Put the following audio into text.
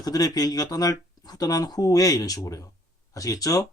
그들의 비행기가 떠난 후에 이런 식으로요. 아시겠죠?